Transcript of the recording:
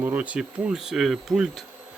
Році пульт.